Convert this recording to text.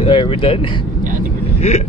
Alright, we're done? Yeah, I think we're done.